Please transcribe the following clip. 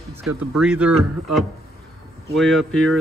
It's got the breather up way up here.